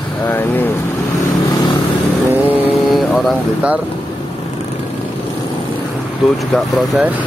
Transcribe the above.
Nah, ini orang Blitar. Itu juga proses.